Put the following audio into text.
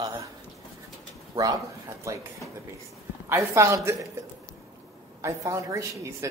Rub at like the base. I found Hershey's.